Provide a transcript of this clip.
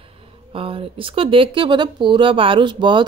और इसको देख के मतलब पूरा आरुष बहुत।